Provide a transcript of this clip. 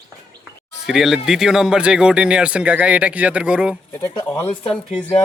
সিরিয়ালের দ্বিতীয় নম্বর যে গরুটি নিয়ে আসছেন কাকা, এটা কি জাতের গরু? এটা একটা হলস্টাইন ফ্রিজিয়ান।